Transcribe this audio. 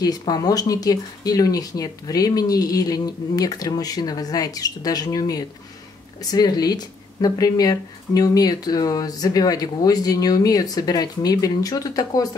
Есть помощники, или у них нет времени, или некоторые мужчины, вы знаете, что даже не умеют сверлить, например, не умеют забивать гвозди, не умеют собирать мебель. Ничего тут такого.